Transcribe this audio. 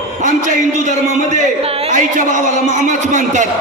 आमच्या हिंदू धर्मामध्ये आईच्या भावाला मामाच म्हणतात.